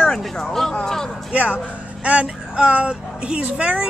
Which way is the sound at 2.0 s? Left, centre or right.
Right.